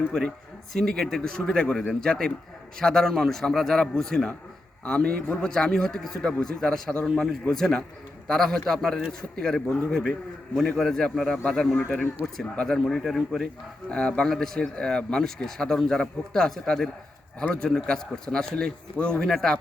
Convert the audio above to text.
করে সিন্ডিকেটদের একটু সুবিধা করে দেন, যাতে সাধারণ মানুষ, আমরা যারা বুঝি না, আমি বলবো যে আমি হয়তো কিছুটা বুঝি, যারা সাধারণ মানুষ বোঝে না তারা হয়তো আপনারা সত্যিকারের বন্ধু ভেবে মনে করে যে আপনারা বাজার মনিটরিং করছেন, বাজার মনিটরিং করে বাংলাদেশের মানুষকে, সাধারণ যারা ভোক্তা আছে তাদের ভালোর জন্য কাজ করছেন। আসলে ওই অভিনয়টা।